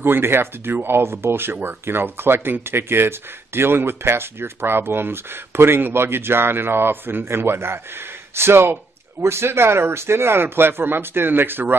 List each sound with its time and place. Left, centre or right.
0.0 s speech: right